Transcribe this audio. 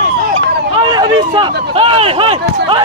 अरे।